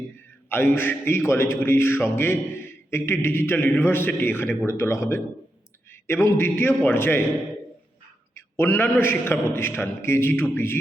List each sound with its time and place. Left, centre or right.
0.4 s a man's voice: left
8.4 s a man's voice: left